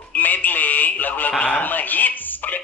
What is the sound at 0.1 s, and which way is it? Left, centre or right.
Telephone, left.